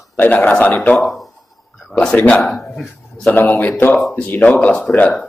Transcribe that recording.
Tapi nak ngrasani tok kelas ringan. Seneng wong wedok zina kelas berat.